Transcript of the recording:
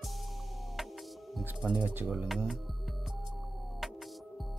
Mix பண்ணி வச்சுக்கொள்ளுங்க.